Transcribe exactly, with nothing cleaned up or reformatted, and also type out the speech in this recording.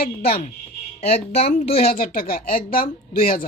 একদম একদম দুই হাজার টাকা, একদম দুই হাজার।